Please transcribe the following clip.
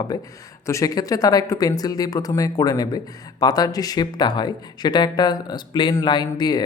তো সেক্ষেত্রে তারা একটু পেন্সিল দিয়ে প্রথমে করে নেবে। পাতার যে শেপটা হয় সেটা একটা প্লেন লাইন দিয়ে।